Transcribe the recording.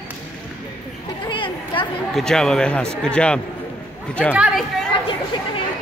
Shake their hand, Jasmine. Good job, Abejas. Good job. Good job. Good job, eighth grader. Go shake their hand.